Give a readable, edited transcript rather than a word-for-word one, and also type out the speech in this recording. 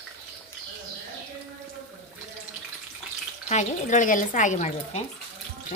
ಹಾಗೆ ಇದರೊಳಗೆಲ್ಲ ಸಹ ಹಾಗೆ ಮಾಡಬೇಕು ಫ್ರೆಂಡ್ಸ್.